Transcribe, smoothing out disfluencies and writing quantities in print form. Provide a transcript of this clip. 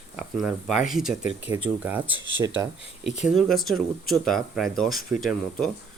আপনার বারহি জাতের খেজুর গাছ। সেটা এই খেজুর গাছটার উচ্চতা প্রায় 10 ফিটের মতো।